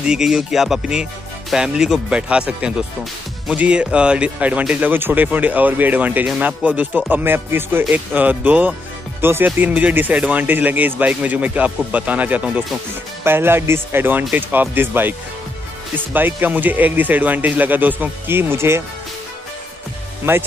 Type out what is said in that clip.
दी गई हो कि आप अपनी फैमिली को बैठा सकते हैं दोस्तों। मुझे ये एडवांटेज लगा, छोटे छोटे और भी एडवांटेज है। मैं आपको दोस्तों अब मैं आपकी इसको एक दो से या तीन मुझे डिसएडवांटेज लगे इस बाइक में जो मैं आपको बताना चाहता हूँ दोस्तों। पहला disadvantage of this bike, इस बाइक का मुझे एक डिसएडवांटेज लगा दोस्तों कि मैं।